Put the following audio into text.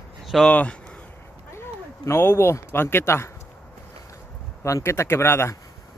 So, no hubo banqueta quebrada.